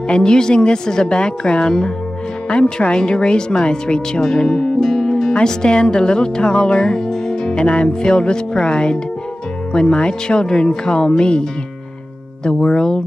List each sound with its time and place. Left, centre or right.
0.1 s a woman's voice: centre
7.6 s a woman's voice: left
12.4 s a woman's voice: left